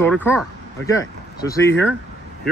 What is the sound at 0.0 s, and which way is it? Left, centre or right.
Speech, centre.